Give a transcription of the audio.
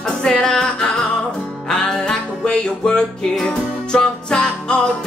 I said, I like the way you work it, trump tight all.